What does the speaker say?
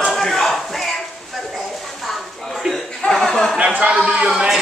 Mấy em vẫn để khăn bàn. Now try to do your magic.